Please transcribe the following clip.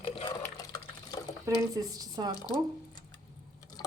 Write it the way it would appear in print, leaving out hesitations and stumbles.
Friends, ಇಷ್ಟು ಸಾಕು.